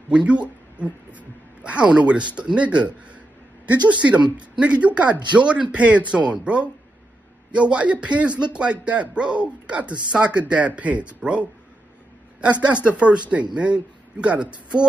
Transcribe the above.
When you, I don't know where to nigga, did you see them? Nigga, you got Jordan pants on, bro. Yo, why your pants look like that, bro? You got the soccer dad pants, bro. That's the first thing, man. You got a 4.